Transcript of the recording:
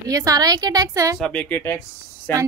ये सारा एक ही टैक्स है, सब एक टैक्स।